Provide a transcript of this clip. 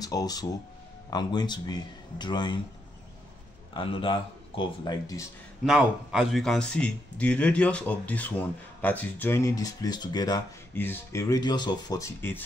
Also, I'm going to be drawing another curve like this. Now, as we can see, the radius of this one that is joining this place together is a radius of 48.